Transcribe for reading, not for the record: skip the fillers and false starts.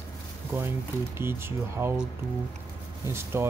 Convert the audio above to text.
Going to teach you how to install.